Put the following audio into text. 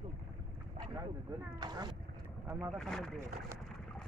আর মাথা সামনে দে।